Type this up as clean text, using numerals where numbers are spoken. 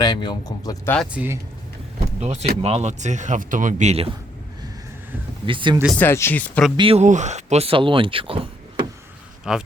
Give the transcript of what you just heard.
Преміум комплектації. Досить мало цих автомобілів. 86 пробігу по салончику.